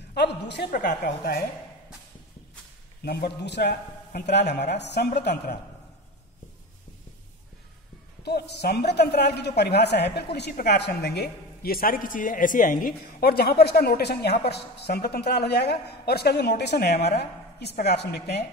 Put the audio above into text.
अब दूसरे प्रकार का होता है नंबर दूसरा अंतराल हमारा संवृत अंतराल। तो संवृत अंतराल की जो परिभाषा है बिल्कुल इसी प्रकार से हम देंगे, ये सारी की चीजें ऐसी आएंगी और जहां पर इसका नोटेशन यहां पर संवृत अंतराल हो जाएगा और इसका जो नोटेशन है हमारा इस प्रकार से हम लिखते हैं।